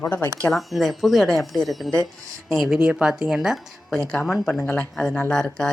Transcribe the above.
கூட வைக்கலாம். இந்த புது இடம் எப்படி இருக்குன்ட்டு நீங்கள் வீடியோ பார்த்தீங்கன்னா கொஞ்சம் கமெண்ட் பண்ணுங்களேன். அது நல்லா இருக்கா?